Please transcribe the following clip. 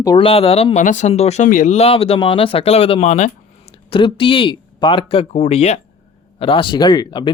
பொருளாதாரம், மனசந்தோஷம், எல்லா விதமான சகல விதமான திருப்தியை பார்க்கக்கூடிய ராசிகள் அப்படின்னு.